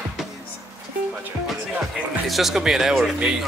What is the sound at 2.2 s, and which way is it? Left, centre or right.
Speech, centre.